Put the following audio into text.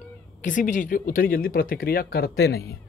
किसी भी चीज़ पे उतनी जल्दी प्रतिक्रिया करते नहीं हैं।